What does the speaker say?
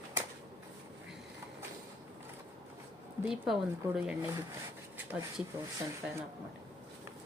ದೀಪ ಒಂದು ಕೊಡು, ಎಣ್ಣೆ ಬಿಟ್ಟು ಹಚ್ಚಿ ತೋರ್ಸೋಣ. ಫ್ಯಾನ್ ಆಫ್ ಮಾಡಿ.